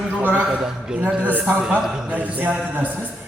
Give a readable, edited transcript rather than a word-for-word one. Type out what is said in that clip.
Olarak Fabrikadan görüntüleri ileride de stand var. Belki ziyaret edersiniz.